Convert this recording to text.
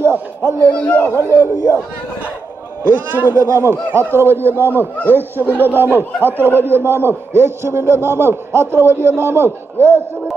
Hallelujah, hallelujah. യേശുവിന്റെ നാമം അത്ര വലിയ നാമം, യേശുവിന്റെ നാമം അത്ര വലിയ നാമം, യേശുവിന്റെ നാമം അത്ര വലിയ നാമം, യേശുവിന്റെ.